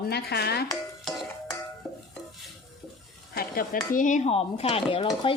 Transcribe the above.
นะคะ ผัดกับกะทิให้หอมค่ะ เดี๋ยวเราค่อย